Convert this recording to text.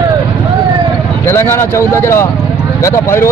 తెలంగాణ చౌక్ దగ్గర గత 10 రోజులు.